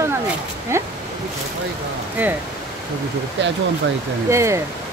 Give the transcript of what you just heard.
시원하네. 예? 저기 저 바위가 예. 저기 저거 빼조한 바위 있잖아요. 예.